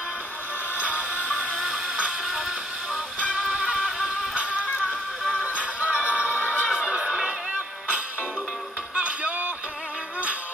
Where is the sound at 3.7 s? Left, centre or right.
Centre.